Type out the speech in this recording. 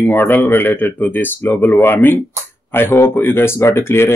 Model related to this global warming. I hope you guys got a clear